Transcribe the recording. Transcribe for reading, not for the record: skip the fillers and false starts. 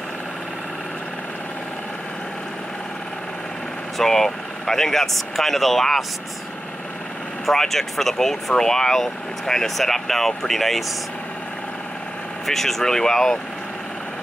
So I think that's kind of the last project for the boat for a while. It's kind of set up now pretty nice. Fishes really well.